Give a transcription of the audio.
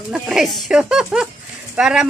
Na presyo. Para.